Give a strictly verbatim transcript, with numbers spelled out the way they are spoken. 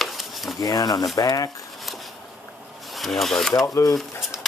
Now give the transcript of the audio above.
Again, on the back, we have our belt loop.